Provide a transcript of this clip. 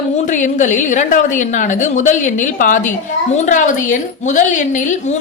மூன்று எண்களில் இரண்டாவது எண்ணானது முதல் எண்ணில் பாதி, மூன்றாவது எண் முதல் எண்ணில்.